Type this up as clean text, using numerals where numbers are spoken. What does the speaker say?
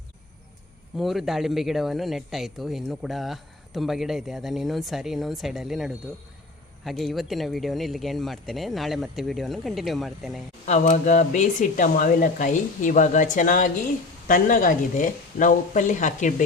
ಮೂರು ದಾಳಿಂಬೆ ಗಿಡವನ್ನು ನೆಟ್ಟಾಯಿತು. ಇನ್ನೂ ಕೂಡ ತುಂಬ ಗಿಡ ಇದೆ. ಅದನ್ನು ಇನ್ನೊಂದು ಸಾರಿ ಇನ್ನೊಂದು ಸೈಡಲ್ಲಿ ನೆಡೋದು. ಹಾಗೆ ಇವತ್ತಿನ ವಿಡಿಯೋನ ಇಲ್ಲಿಗೆ ಎಂಡ್ ಮಾಡ್ತೇನೆ. ನಾಳೆ ಮತ್ತೆ ವಿಡಿಯೋನ ಕಂಟಿನ್ಯೂ ಮಾಡ್ತೇನೆ. ಆವಾಗ ಬೇಯಿಸಿಟ್ಟ ಮಾವಿನಕಾಯಿ ಇವಾಗ ಚೆನ್ನಾಗಿ ತಣ್ಣಗಾಗಿದೆ. ನಾವು ಉಪ್ಪಲ್ಲಿ ಹಾಕಿಡಬೇಕು.